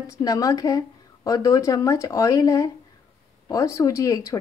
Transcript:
नमक है और 2 चम्मच ऑयल है और सूजी एक छोटी।